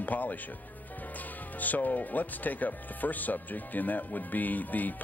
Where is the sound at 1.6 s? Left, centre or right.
Left.